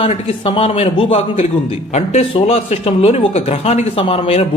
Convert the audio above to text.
సమానమైన భూభాగం కలిగి ఉంది. అంటే సోలార్ సిస్టమ్ లోని ఒక గ్రహానికి సమానమైన.